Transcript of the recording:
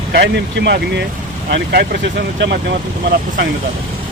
काय नेमकी मागणी आहे आणि काय प्रशासनाच्या माध्यमातून तुम्हाला आता सांगण्यात आलं?